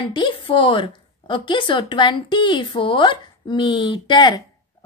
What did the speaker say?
24. Okay, so 24 meter.